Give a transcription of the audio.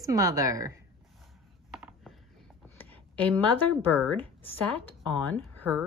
Mother. A mother bird sat on her